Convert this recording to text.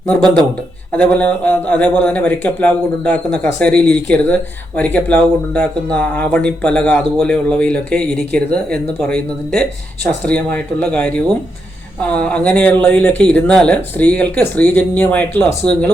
നിർബന്ധമുണ്ട്. അതേപോലെ തന്നെ വരിക്കപ്ലാവ് കൊണ്ടുണ്ടാക്കുന്ന കസേരയിൽ ഇരിക്കരുത്, വരിക്കപ്ലാവ് കൊണ്ടുണ്ടാക്കുന്ന ആവണിപ്പലക അതുപോലെയുള്ളവയിലൊക്കെ ഇരിക്കരുത് എന്ന് പറയുന്നതിന്റെ ശാസ്ത്രീയമായിട്ടുള്ള കാര്യവും, അങ്ങനെയുള്ളവയിലൊക്കെ ഇരുന്നാൽ സ്ത്രീകൾക്ക് സ്ത്രീജന്യമായിട്ടുള്ള അസുഖങ്ങൾ